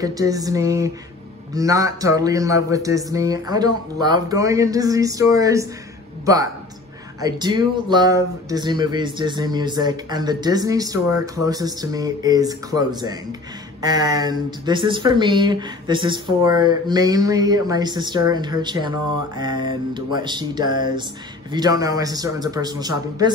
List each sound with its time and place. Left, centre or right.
0.0 s speech: centre